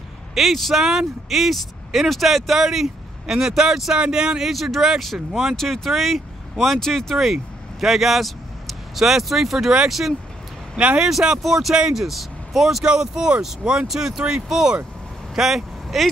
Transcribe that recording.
Each sign, east, Interstate 30, and the third sign down is your direction. 1, 2, 3, 1, 2, 3. Okay, guys? So that's 3 for direction. Now here's how 4 changes. Fours go with fours. 1, 2, 3, 4. Okay?